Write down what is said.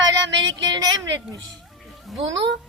Teala meleklerine emretmiş. Bunu